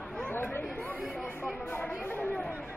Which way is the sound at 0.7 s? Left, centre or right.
Left.